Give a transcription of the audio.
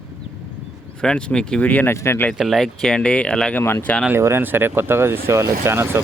Friends, మీకు ఈ video నచ్చినట్లయితే లైక్ చేయండి. అలాగే మన ఛానల్ ఎవరైనా సరే కొత్తగా చూసే వాళ్ళు ఛానల్.